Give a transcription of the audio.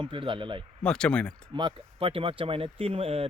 Complete झालेला आहे. मागच्या महिन्यात. पाठीमागच्या महिन्यात 3.